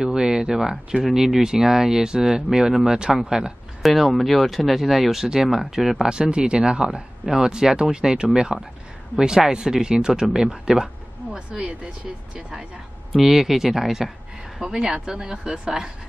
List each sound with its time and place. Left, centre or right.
0.0 s speech: centre
3.8 s speech: centre
6.0 s speech: centre
13.1 s speech: centre